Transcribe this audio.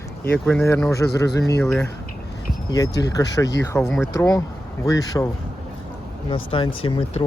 Як ви, мабуть, вже зрозуміли, я тільки що їхав в метро, вийшов на станції метро.